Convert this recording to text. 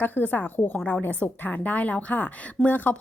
ก็คือสาคูของเราเนี่ยสุกทานได้แล้วค่ะ เมื่อข้าว